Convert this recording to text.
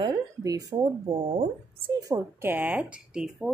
B for ball, C for cat, D for